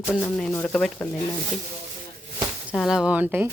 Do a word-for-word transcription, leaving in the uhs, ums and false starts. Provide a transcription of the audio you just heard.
అనుకున్నాం నేను ఉడకబెట్టుకుని తినడానికి చాలా బాగుంటాయి.